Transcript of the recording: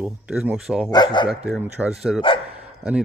There's more sawhorses back there. I'm gonna try to set up. I need